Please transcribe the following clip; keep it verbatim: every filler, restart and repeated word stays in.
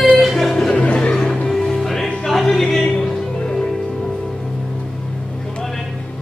अरे कहाँ चली गई? कमाल है।